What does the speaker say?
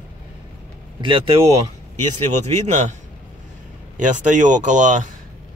Для ТО, если вот видно, я стою около.